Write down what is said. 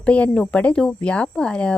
ಕೃಪೆಯನ್ನು ಪಡೆದು ವ್ಯಾಪಾರ.